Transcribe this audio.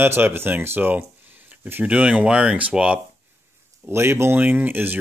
That type of thing. So if you're doing a wiring swap, labeling is your